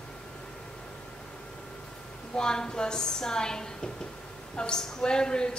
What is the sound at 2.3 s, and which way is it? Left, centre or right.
Speech, centre.